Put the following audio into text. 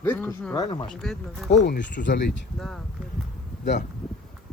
Видко ж, правильно, Маша? Видно, видно. Повністю залиті. Да, видно. Да.